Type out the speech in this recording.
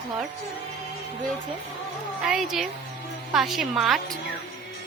ঘর রয়েছে, আর এই যে পাশে মাঠ।